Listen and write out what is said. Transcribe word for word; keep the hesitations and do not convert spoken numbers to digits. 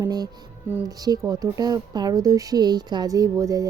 মানে সে কতটা পারদর্শী এই কাজেই বোঝা যায়।